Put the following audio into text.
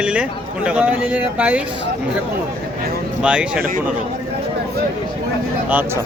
নিলে কোনটা কত? 22, এটা 15। 22, এটা 15। আচ্ছা।